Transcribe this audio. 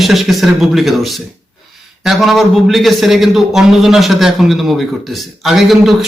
বিশ্বাসকে ছেড়ে বুবলিকে ধরছে। এখন আবার বুবলিকে ছেড়ে কিন্তু অন্যজনের সাথে এখন কিন্তু মুভি করতেছে। আগে কিন্তু